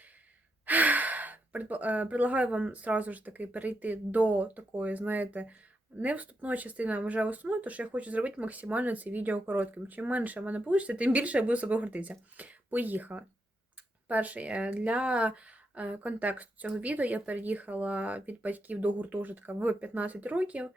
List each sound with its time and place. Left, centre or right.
0.6 s speech: right